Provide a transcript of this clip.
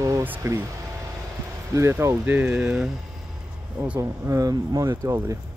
Å skli. Du vet aldri og sånn. Man vet jo aldri.